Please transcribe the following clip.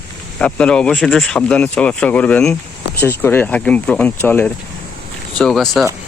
আপনারা অবশ্যই একটু সাবধানে চলাফেরা করবেন, বিশেষ করে হাকিমপুর অঞ্চলের চৌগাছা।